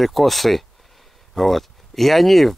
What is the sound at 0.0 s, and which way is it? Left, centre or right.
Speech, centre.